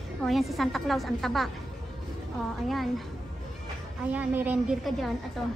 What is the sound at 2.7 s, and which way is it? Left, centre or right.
Speech, centre.